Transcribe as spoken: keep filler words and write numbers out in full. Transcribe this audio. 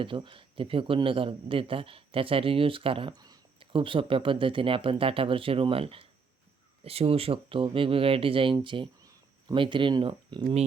देतो, ते फेकून न कर देता त्याचा रियूज करा. खूप सोप्या पद्धतीने आपण ताटावरचे रुमाल शिवू शकतो वेगवेगळ्या डिझाईनचे. मैत्रिणींनो, मी.